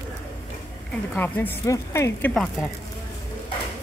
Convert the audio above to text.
And the cop then, hey, get back there.